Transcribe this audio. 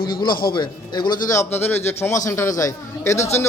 রুগীগুলো হবে, এগুলো যদি আপনাদের ওই যে ট্রমা সেন্টারে যায়, এদের জন্য।